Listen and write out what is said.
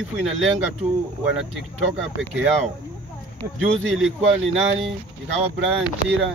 Inalenga tu wana TikToker peke yao. Juzi ilikuwa ni nani? Ikawa Brian Chira.